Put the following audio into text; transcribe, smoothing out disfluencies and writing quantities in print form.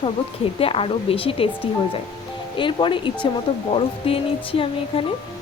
শরবত খেতে আরও বেশি টেস্টি হয়ে যায়। এরপরে ইচ্ছে মতো বরফ দিয়ে নিচ্ছি আমি এখানে।